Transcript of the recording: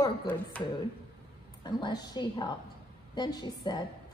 Good food unless she helped. Then she said,